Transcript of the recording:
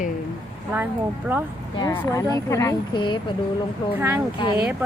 ลายโฮปลอ จ้ะ สวยด้วย อันนี้ครังเคประดูลงโคลน ข้างเค